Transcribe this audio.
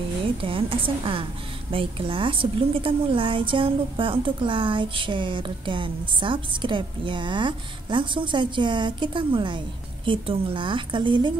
dan SMA. Baiklah, sebelum kita mulai, jangan lupa untuk like, share, dan subscribe ya. Langsung saja kita mulai. Hitunglah keliling.